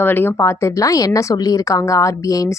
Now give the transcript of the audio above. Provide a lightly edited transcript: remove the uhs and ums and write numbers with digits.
தகவலையும் பார்த்துடலாம், என்ன சொல்லியிருக்காங்க ஆர்பிஐன்னு.